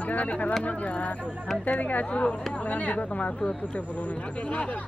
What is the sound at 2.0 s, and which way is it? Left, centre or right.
Speech, left.